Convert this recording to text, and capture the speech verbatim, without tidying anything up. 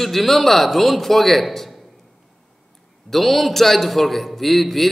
Remember, don't forget. Don't try to forget. Be very